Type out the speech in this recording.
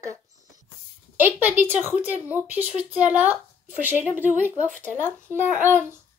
Ik ben niet zo goed in mopjes vertellen. Verzinnen bedoel ik, wel vertellen. Maar.